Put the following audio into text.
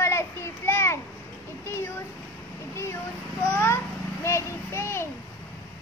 Tulsi plant. It is used for medicine.